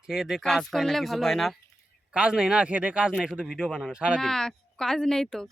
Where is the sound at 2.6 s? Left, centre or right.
Right.